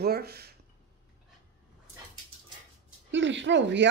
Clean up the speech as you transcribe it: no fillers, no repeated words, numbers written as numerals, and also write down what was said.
Jullie sloven.